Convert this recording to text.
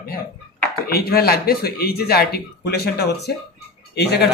হ্যাঁ, তো এইভাবে লাগবে। সো এই যে যে আর্টিকুলেশনটা হচ্ছে এই জায়গার।